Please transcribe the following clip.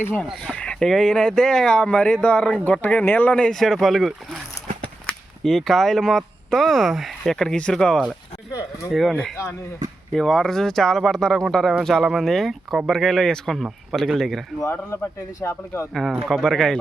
ఇక ఈయనైతే మరీ దూరం గుట్టకి నీళ్ళలోనే వేసాడు పలుగు. ఈ కాయలు మొత్తం ఇక్కడికి ఇసురుకోవాలి. ఇదిగోండి, ఈ వాటర్ చూసి చాలా పడుతున్నారు అనుకుంటారేమో చాలామంది. కొబ్బరికాయలు వేసుకుంటున్నాం పలుకుల దగ్గర. వాటర్లో పట్టేది చేపలు కాదు, కొబ్బరికాయలు.